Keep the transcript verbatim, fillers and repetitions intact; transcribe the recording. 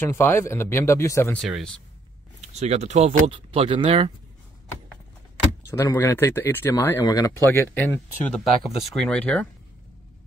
five and the B M W seven Series. So you got the twelve volt plugged in there. So then we're gonna take the H D M I and we're gonna plug it into the back of the screen right here.